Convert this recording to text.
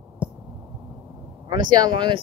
I want to see how long this.